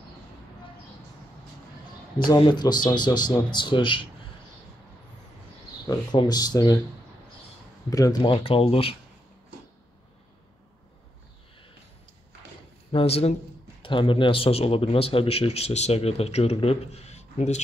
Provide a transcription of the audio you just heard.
Nizami metro stansiyasına çıxış, kombi sistemi brend markalıdır. Mənzilin təmirinə söz ola bilməz, hər bir şey yüksək səviyyədə görülüb. İndi.